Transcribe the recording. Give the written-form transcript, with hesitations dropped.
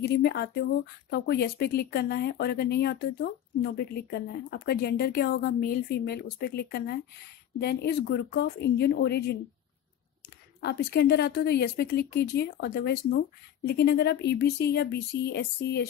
में आते हो तो आपको येस पे क्लिक करना है और अगर नहीं आते हो तो नो पे क्लिक करना है। आपका जेंडर क्या होगा, मेल फीमेल, उस पर क्लिक करना है। Then is Gurkha of Indian origin, आप इसके अंदर आते हो तो येस पे क्लिक कीजिए, अदरवाइज नो। लेकिन अगर आप EBC या BC, SC,